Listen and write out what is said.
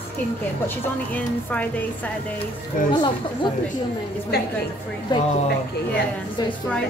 Skincare, but she's only in Fridays, Saturdays. My love, what is your name? It's when you guys are free. Becky. Becky, yeah. So it's Friday.